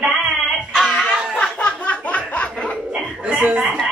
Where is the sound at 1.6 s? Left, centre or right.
Left.